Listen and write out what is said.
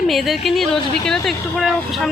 মেয়েদেরকে নিয়ে রোজ বিকেলে তো একটু করে সামনে।